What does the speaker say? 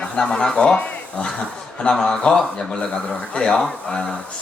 하나만 하고 이제 물러가도록 할게요.